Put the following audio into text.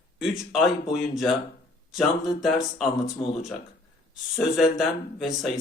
3 ay boyunca canlı ders anlatımı olacak. Sözelden ve sayısaldan.